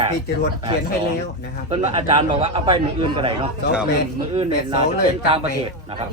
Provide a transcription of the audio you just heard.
พี่จรวดเขียนให้แล้วนะครับ เพิ่นว่าอาจารย์บอกว่าเอาไปมืออื่นก็ได้เนาะ 28 มืออื่นเนี่ยน่าจะเป็นต่างประเทศนะครับ